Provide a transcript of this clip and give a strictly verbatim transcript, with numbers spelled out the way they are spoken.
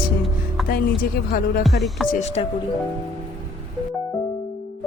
তাই নিজেকে ভালো রাখার একটু চেষ্টা করি।